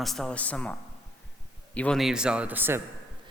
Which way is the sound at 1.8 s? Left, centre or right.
Centre.